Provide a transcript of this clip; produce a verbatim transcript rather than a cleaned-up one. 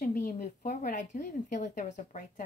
Being moved forward, I do even feel like there was a breakdown.